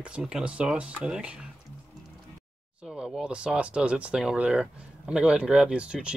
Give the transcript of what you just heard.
Some kind of sauce, I think. So while the sauce does its thing over there, I'm gonna go ahead and grab these two cheese.